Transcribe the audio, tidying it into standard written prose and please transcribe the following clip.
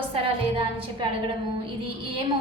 వస్తారా లేదా అని చెప్పి అడగడము, ఇది ఏమవుతుంది?